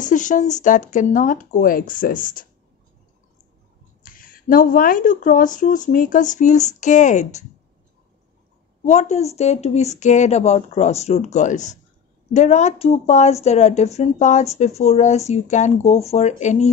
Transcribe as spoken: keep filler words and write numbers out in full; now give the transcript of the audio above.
Decisions that cannot coexist. Now, why do crossroads make us feel scared? What is there to be scared about crossroad girls? There are two paths, there are different paths before us. You can go for any.